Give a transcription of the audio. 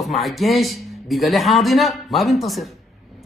مع الجيش بقى له حاضنة ما بينتصر.